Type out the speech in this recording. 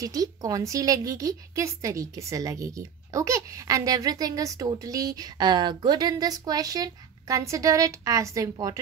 कौन सी लगेगी, किस तरीके से लगेगी। Okay, and everything is totally good in this question. Consider it as the important.